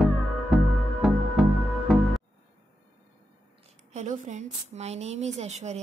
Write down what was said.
Hello friends, my name is Aishwarya.